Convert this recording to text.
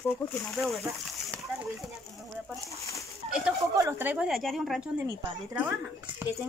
Cocos que no veo, ¿verdad? Ahorita les voy a enseñar cómo los voy a partir. Estos cocos los traigo de allá de un rancho donde mi padre trabaja. Es en